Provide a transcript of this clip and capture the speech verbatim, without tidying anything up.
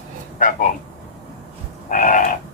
ครับผม อ่า